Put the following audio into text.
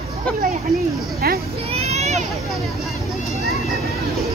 أيوه يا حنين. ها.